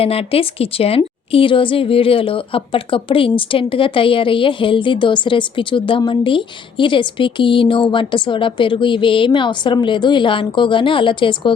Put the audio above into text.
Renati's kitchen. ఈరోజు ఈ వీడియోలో అప్పటికప్పుడు ఇన్స్టెంట్గా తయారయ్యే హెల్దీ దోశ రెసిపీ చూద్దామండి. ఈ రెసిపీకి ఈనో, వంట సోడా, పెరుగు ఇవేమీ అవసరం లేదు. ఇలా అనుకోగానే అలా చేసుకో.